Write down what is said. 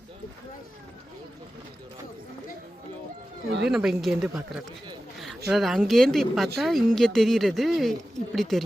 இது நம்ம இங்கேருந்து பார்க்குறது. அதாவது அங்கேருந்து பார்த்தா இங்கே தெரிகிறது இப்படி தெரியும்.